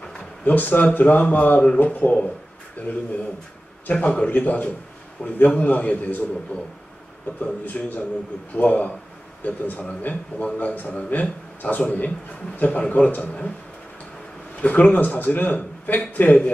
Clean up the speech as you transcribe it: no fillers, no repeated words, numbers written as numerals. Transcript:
역사 드라마를 놓고 예를 들면 재판 걸기도 하죠. 우리 명량에 대해서도 또 어떤 이순신 장군 그 부하였던 사람의 도망간 사람의 자손이 재판을 걸었잖아요. 그런 건 사실은 팩트에 대한.